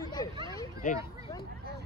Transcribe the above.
Then.